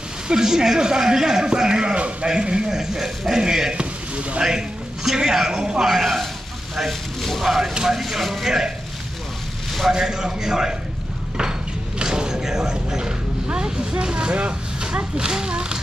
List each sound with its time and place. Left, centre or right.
0.3 s a man's voice: centre
3.7 s a sound: right
4.4 s a man's voice: centre
9.8 s a man's voice: centre
12.0 s mechanisms: centre
13.7 s speech: right